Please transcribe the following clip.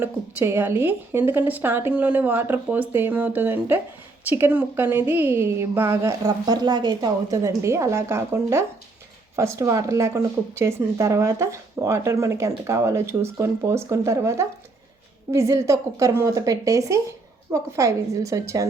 Cook చేయాలి. ఎందుకంటే స్టార్టింగ్లోనే వాటర్ పోస్తే ఏమవుతుందంటే చికెన్ ముక్క అనేది బాగా రబ్బర్ లాగా అయితే అవుతుందండి. అలా కాకుండా ఫస్ట్ వాటర్ లేకుండా కుక్ చేసిన తర్వాత వాటర్ మనకి ఎంత కావాలో చూసుకొని పోసుకున్న తర్వాత విజిల్తో కుక్కర్ మూత పెట్టేసి ఒక 5 విజిల్స్ వచ్చాను.